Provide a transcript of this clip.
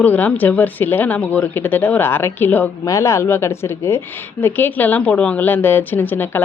100 gram ஜவ்வரிசியில் நமக்கு ஒரு கிட்டத்தட்ட ஒரு அரை கிலோவுக்கு மேலே அல்வா கிடச்சிருக்கு. இந்த கேக்லலாம் போடுவாங்கள்ல, இந்த சின்ன சின்ன கலர்.